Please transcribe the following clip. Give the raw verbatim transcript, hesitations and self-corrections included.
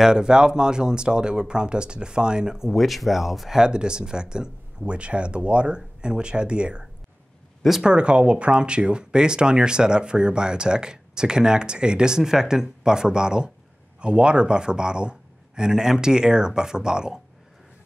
Had a valve module installed, it would prompt us to define which valve had the disinfectant, which had the water, and which had the air. This protocol will prompt you, based on your setup for your BioTek, to connect a disinfectant buffer bottle, a water buffer bottle, and an empty air buffer bottle.